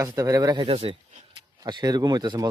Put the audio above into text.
গাছেতে ভেড়ে ভেড়ে খাইতেছে আর সেরকম হইতেছে।